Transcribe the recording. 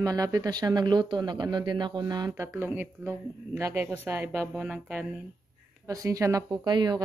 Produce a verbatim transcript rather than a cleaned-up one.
Malapit na siya nagluto. Nag-ano din ako ng tatlong itlog. Lagay ko sa ibabaw ng kanin. Pasensya na po kayo.